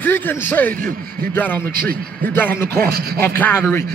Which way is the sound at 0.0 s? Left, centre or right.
Left.